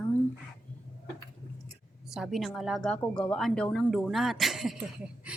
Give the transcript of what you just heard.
Sabi ng alaga ko, gawaan daw ng donut.